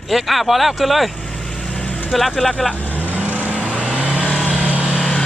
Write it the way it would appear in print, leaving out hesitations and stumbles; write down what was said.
เอกอ่ะพอแล้วขึ้นเลย ขึ้นแล้วขึ้นแล้วขึ้นแล้ว